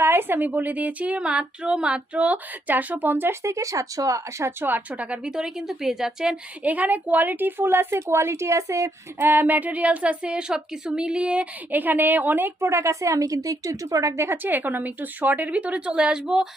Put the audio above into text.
Price আমি বলে দিয়েছি মাত্র মাত্র 450 থেকে 700 800 টাকার ভিতরে কিন্তু পেয়ে যাচ্ছেন। এখানে কোয়ালিটি ফুল আছে, কোয়ালিটি আছে, ম্যাটেরিয়ালস আছে, সব কিছু মিলিয়ে এখানে অনেক প্রোডাক্ট আছে। আমি কিন্তু একটু একটু প্রোডাক্ট দেখাচ্ছি। এখন আমি একটু শর্টের ভিতরে চলে আসবো।